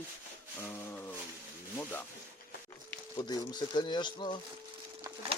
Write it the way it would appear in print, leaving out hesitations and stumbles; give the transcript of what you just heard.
Ну да. Подивимося, звісно.